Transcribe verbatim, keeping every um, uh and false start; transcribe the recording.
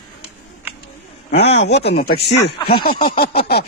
А, вот оно, такси.